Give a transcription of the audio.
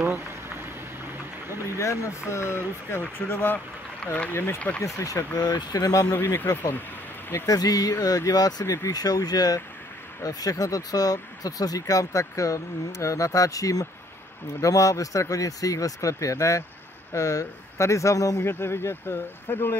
Dobrý den z Ruského Čudova. Je mi špatně slyšet, ještě nemám nový mikrofon. Někteří diváci mi píšou, že všechno to, co říkám, tak natáčím doma ve Strakonicích ve sklepě. Ne, tady za mnou můžete vidět ceduli.